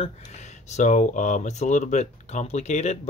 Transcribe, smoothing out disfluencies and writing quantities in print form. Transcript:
So it's a little bit complicated,